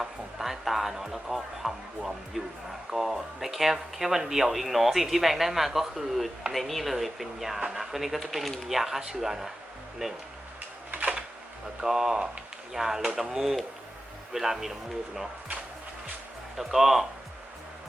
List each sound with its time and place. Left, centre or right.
0.0 s speech: centre
10.9 s a sound: right
11.8 s speech: centre
16.6 s speech: centre